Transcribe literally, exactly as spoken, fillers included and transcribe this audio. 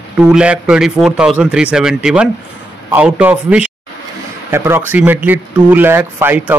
two lakh twenty-four thousand three hundred seventy-one, out of which approximately two lakh five thousand.